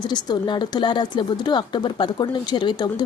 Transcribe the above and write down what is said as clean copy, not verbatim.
సంచరిస్తూ ఉన్నాడు. తులారాశిలో బుధుడు అక్టోబర్ 11 నుంచి 29.